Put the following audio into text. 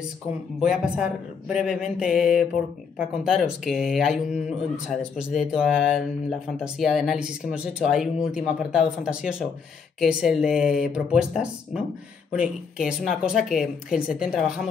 Voy a pasar brevemente para contaros que hay o sea, después de toda la fantasía de análisis que hemos hecho, hay un último apartado fantasioso que es el de propuestas, ¿no? Bueno, que es una cosa que en SETEM trabajamos.